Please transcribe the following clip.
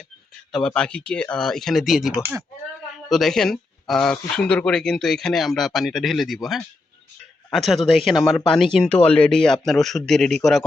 তারপর পাখিকে এখানে দিয়ে দিব। হ্যাঁ, তো দেখেন খুব সুন্দর করে কিন্তু এখানে আমরা পানিটা ঢেলে দিব। হ্যাঁ, আচ্ছা, তো দেখেন আমার পানি কিন্তু অলরেডি আপনার ওষুধ দিয়ে রেডি করা।